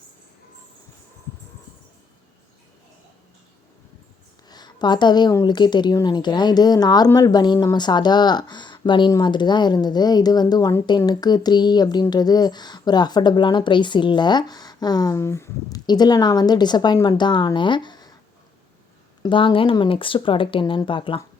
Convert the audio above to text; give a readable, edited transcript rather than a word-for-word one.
பார்த்தாவே உங்களுக்கே தெரியும்னு நினைக்கிறேன். இது நார்மல் பனியன், நம்ம சாதா பனியன் மாதிரி தான் இருந்தது. இது வந்து 110க்கு 3 அப்படின்றது ஒரு அஃபர்டபுளான ப்ரைஸ் இல்லை. இதில் நான் வந்து டிசப்பாயின்மெண்ட் தான் ஆனேன். வாங்க நம்ம நெக்ஸ்ட்டு ப்ராடக்ட் என்னன்னு பார்க்கலாம்.